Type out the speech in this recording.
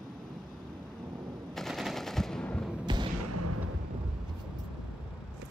(no speech)